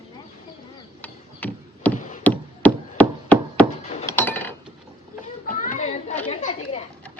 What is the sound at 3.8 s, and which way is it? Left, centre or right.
Glass, centre.